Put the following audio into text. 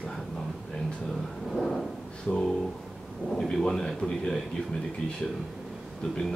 The heart lung, enter. So if you want, I put it here and give medication to bring.